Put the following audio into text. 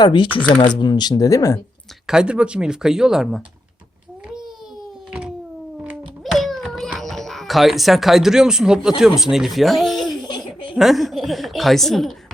Bir hiç yüzemez bunun içinde, değil mi? Kaydır bakayım Elif, kayıyorlar mı? Sen kaydırıyor musun, hoplatıyor musun Elif ya? He? Kaysın.